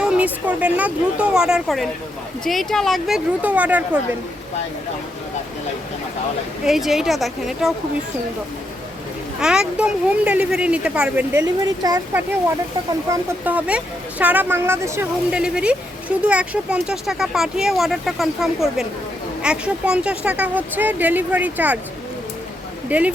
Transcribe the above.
Miss করবেন না, দ্রুত অর্ডার করেন। যেইটা লাগবে দ্রুত অর্ডার করবেন। এই যে এইটা দেখেন, এটাও খুবই সুন্দর। একদম হোম ডেলিভারি নিতে পারবেন। ডেলিভারি চার্জ পাঠিয়ে অর্ডারটা কনফার্ম করতে হবে। সারা বাংলাদেশে হোম ডেলিভারি। শুধু 150 টাকা পাঠিয়ে অর্ডারটা কনফার্ম করবেন। 150 টাকা হচ্ছে delivery charge.